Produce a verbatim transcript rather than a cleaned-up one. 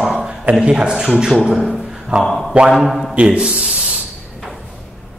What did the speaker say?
And he has two children. Uh, one is.